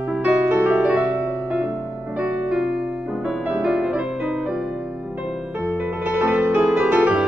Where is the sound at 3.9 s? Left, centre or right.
Centre.